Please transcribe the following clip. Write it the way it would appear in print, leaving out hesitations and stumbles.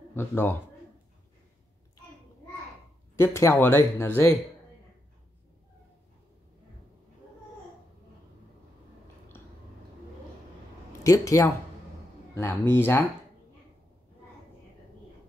Nốt đò. Tiếp theo ở đây là dê. Tiếp theo là mi giáng.